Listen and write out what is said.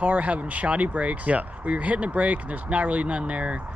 Car having shoddy brakes, where you're hitting the brake and there's not really none there.